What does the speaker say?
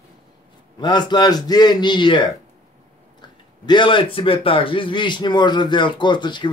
Наслаждение. Делать себе так же. Из вишни можно сделать, косточки.